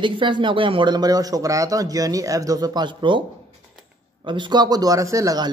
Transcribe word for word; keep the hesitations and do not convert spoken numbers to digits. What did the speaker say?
देखिए फ्रेंड्स, मैं आपको यहाँ मॉडल नंबर एक बार शो कराया था, जियोनी एफ दो सौ पाँच प्रो। अब इसको आपको दोबारा से लगा।